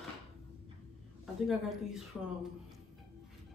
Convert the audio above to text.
I think I got these from